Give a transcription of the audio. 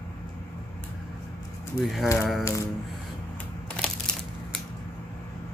We have